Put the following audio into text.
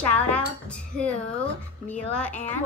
Shout out to Mila and